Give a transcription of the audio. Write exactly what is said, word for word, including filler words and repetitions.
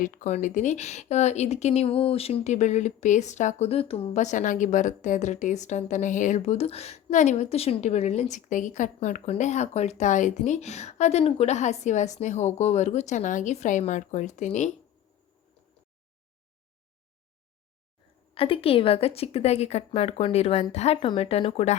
ಇಟ್ಕೊಂಡಿದ್ದೀನಿ. ಇದಕ್ಕೆ ನೀವು ಶುಂಠಿ ಬೆಳ್ಳುಳ್ಳಿ ಪೇಸ್ಟ್ ಹಾಕೋದು ತುಂಬ ಚೆನ್ನಾಗಿ ಬರುತ್ತೆ ಅದರ ಟೇಸ್ಟ್ ಅಂತಲೇ ಹೇಳ್ಬೋದು. ನಾನಿವತ್ತು ಶುಂಠಿ ಬೆಳ್ಳುಳ್ಳಿನ ಚಿಕ್ಕದಾಗಿ ಕಟ್ ಮಾಡಿಕೊಂಡೆ ಹಾಕ್ಕೊಳ್ತಾ ಇದ್ದೀನಿ. ಅದನ್ನು ಕೂಡ ಹಸಿ ವಾಸನೆ ಹೋಗೋವರೆಗೂ ಚೆನ್ನಾಗಿ ಫ್ರೈ ಮಾಡ್ಕೊಳ್ತೀನಿ. ಅದಕ್ಕೆ ಇವಾಗ ಚಿಕ್ಕದಾಗಿ ಕಟ್ ಮಾಡ್ಕೊಂಡಿರುವಂತಹ ಟೊಮೆಟೊನು ಕೂಡ.